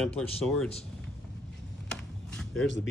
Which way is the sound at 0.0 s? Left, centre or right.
Centre.